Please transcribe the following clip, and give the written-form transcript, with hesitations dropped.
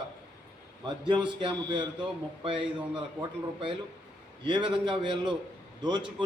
మద్యం స్కామ్ పేరుతో 3500 కోట్ల రూపాయలు ఏ విధంగా వీళ్ళు దోచుకుని.